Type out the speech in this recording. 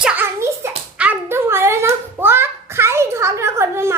Chinese একদম ভালো না, ও খালি ঝগড়া করবে।